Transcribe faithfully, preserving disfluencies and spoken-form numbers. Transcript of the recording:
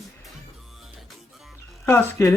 Rastgele.